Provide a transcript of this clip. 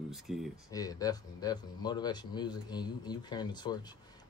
Kids. Yeah, definitely, definitely. Motivation music, and you carrying the torch.